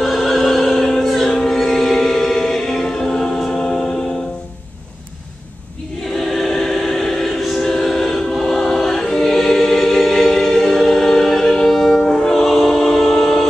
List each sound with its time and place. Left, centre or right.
0.0 s music: centre
1.6 s choir: centre
3.5 s music: centre
6.1 s choir: centre
12.6 s music: centre